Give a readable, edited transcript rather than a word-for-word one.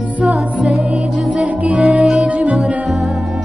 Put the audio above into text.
Só sei dizer que hei de morar.